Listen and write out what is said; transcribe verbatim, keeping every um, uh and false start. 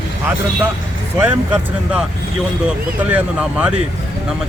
ಆದ್ದರಿಂದ ಸ್ವಯಂ ಖರ್ಚಿನಿಂದ ಈ ಒಂದು ಪುತ್ಥಳಿಯನ್ನು ನಾವು ಮಾಡಿ ನಮ್ಮ.